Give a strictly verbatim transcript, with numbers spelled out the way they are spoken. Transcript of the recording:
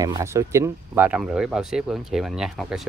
Mã số chín, ba trăm rưỡi bao ship của anh chị mình nha. Một cây số.